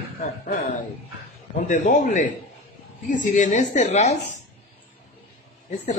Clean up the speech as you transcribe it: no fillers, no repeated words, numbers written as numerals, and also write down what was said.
Son de doble. Fíjense bien, este ras.